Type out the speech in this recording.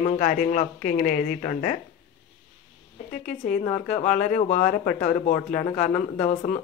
കാര്യങ്ങളൊക്കെ ഇങ്ങനെ എഴുതിയിട്ടുണ്ട്. ഡയറ്റൊക്കെ ചെയ്യുന്നവർക്ക് വളരെ ഉപകാരപ്പെട്ട ഒരു ബോട്ടിലാണ്. കാരണം ദിവസം